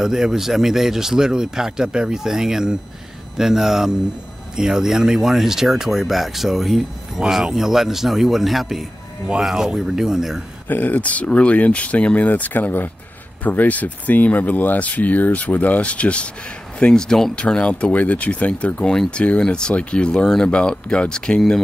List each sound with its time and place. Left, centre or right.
0.0 s speech: centre
10.7 s speech: left